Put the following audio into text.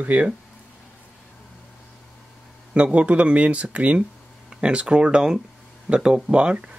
Here. Now go to the main screen and scroll down the top bar.